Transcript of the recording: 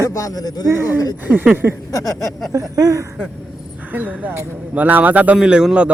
Bana ama jado milegun lodo.